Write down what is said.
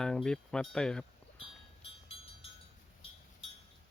าง Beefmaster ครับ